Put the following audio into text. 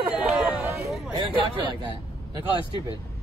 Hey, don't talk to her like that. Don't call her stupid.